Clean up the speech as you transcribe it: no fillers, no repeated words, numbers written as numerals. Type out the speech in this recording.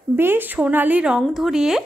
বেশ সোনালি রং ধরিয়ে।